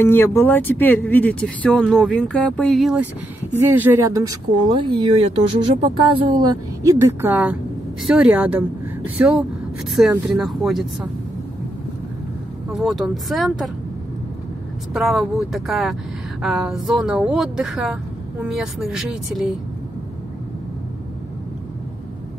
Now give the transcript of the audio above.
Не было. Теперь, видите, все новенькое появилось. Здесь же рядом школа, ее я тоже уже показывала. И ДК. Все рядом, все в центре находится. Вот он, центр. Справа будет такая зона отдыха у местных жителей.